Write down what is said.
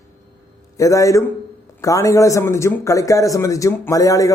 ഏതായാലും കാണികളെ സംബന്ധിച്ചും കളിക്കാരെ സംബന്ധിച്ചും മലയാളികൾ.